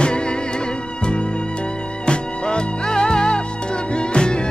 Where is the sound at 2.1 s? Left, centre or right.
Left.